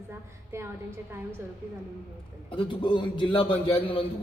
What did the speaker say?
आसा तें हांव तेंचें कायम स्वरुपी घालून दवरतलें. आतां तुका जिल्हा पंचायत म्हणून तुका.